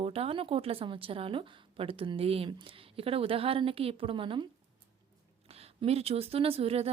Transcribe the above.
కోటాను కోట్ల సంవత్సరాలు పడుతుంది. ఇక్కడ ఉదాహరణకి ఇప్పుడు మనం మీరు చూస్తున్న.